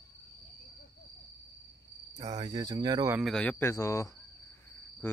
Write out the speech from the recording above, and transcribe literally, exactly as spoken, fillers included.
아, 이제 정리하러 갑니다. 옆에서.